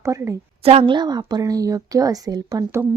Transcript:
चांगला वापरणे योग्य असेल, पण तो.